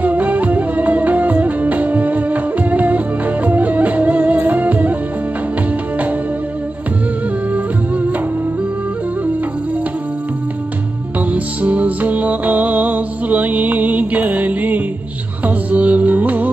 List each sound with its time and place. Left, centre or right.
0.0 s music: right
11.1 s music: right